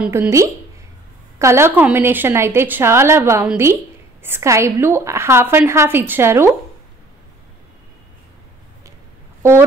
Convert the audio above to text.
ఉంటుంది. Colour combination అయితే చాలా బాగుంది. Sky blue half and half ఇచ్చారు.